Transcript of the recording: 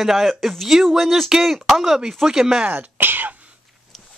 And if you win this game, I'm gonna be freaking mad.